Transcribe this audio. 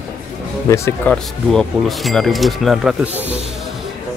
Basic cards 29.900.